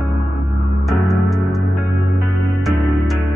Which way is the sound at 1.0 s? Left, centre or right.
Centre.